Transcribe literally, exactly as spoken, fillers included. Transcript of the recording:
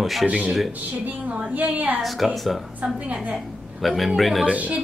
Shading, is it? Shading or yeah, yeah. Scars, okay. Ah. Something like that. Like membrane like that.